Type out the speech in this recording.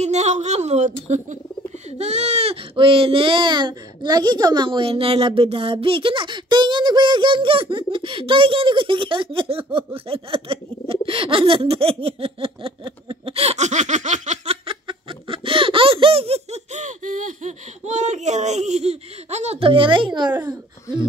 Na akong kamot. Ah, winner. Lagi ka mang winner, labi-dabi. Kana, tainga ni Kuya Ganggang. Tainga ni Kuya Ganggang. Oh, kana, tainga. Ano tainga? Murag iring. Ano to, iring or?